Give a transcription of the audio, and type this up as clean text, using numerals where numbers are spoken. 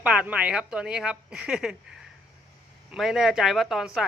ปาดใหม่ครับตัวนี้ครับ ไม่แน่ใจว่าตอนใส่